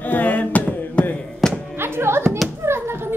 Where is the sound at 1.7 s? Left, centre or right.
Right.